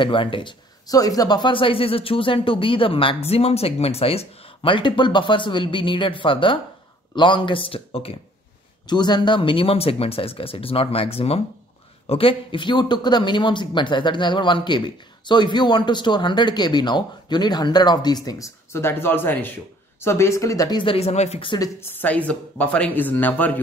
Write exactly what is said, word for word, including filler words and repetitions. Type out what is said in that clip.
Advantage. So if the buffer size is chosen to be the maximum segment size, multiple buffers will be needed for the longest. Okay, chosen the minimum segment size, guys, it is not maximum. Okay, if you took the minimum segment size, that is nothing but one K B. So if you want to store one hundred K B now, you need one hundred of these things. So that is also an issue. So basically that is the reason why fixed size buffering is never used.